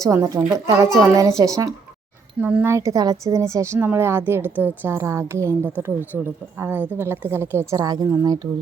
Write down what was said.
വന്നിട്ടുണ്ട്. തിളച്ച് വന്നതിന് ശേഷം, നന്നായിട്ട് തിളച്ചതിന് ശേഷം നമ്മൾ ആദ്യം എടുത്ത് വെച്ച ആ റാഗി അതിന്റെ അകത്തോട്ട് ഒഴിച്ചു കൊടുക്കുക. അതായത് വെള്ളത്തിൽ കലക്കി വെച്ച റാഗി നന്നായിട്ട്.